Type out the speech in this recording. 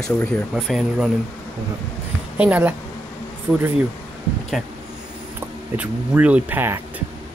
Over here, my fan is running. Hold up. Hey Nala, food review. Okay. It's really packed.